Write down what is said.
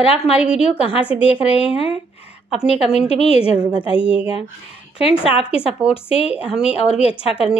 और आप हमारी वीडियो कहाँ से देख रहे हैं, अपने कमेंट में ये ज़रूर बताइएगा। फ्रेंड्स, आपके सपोर्ट से हमें और भी अच्छा करने।